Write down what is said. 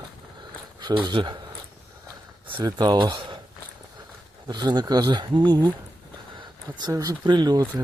Щось вже світало. Дружина каже: "Ні, а це вже прильоти".